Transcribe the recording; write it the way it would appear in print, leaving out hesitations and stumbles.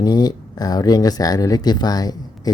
นี้เรียงกระแสหรือ rectify.